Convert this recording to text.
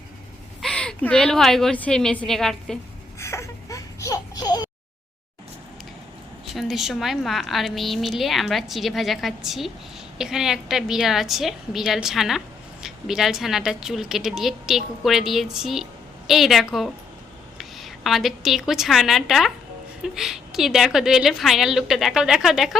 দোয়েল ভয় করছে এই মেশিনে কাটতে। সন্ধ্যের সময় মা আর মেয়ে মিলে আমরা চিড়ে ভাজা খাচ্ছি। এখানে একটা বিড়াল আছে, বিড়াল ছানা। বিড়াল ছানাটা চুল কেটে দিয়ে টেকু করে দিয়েছি। এই দেখো আমাদের টেকু ছানাটা কি, দেখো দোয়েলের ফাইনাল লুকটা দেখাও দেখাও দেখাও।